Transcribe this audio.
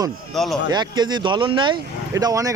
দলন। 1 KG ধলন নেয়, এটা অনেক।